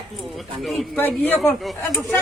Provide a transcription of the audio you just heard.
Ipa giye kon.